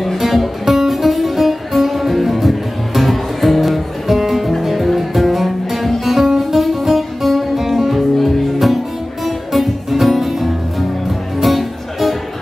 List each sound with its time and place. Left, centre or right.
0.2 s music: centre